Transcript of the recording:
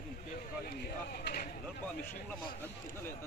Hun pek kai a ni a, Lalpa mihring lamah kan theihna leh.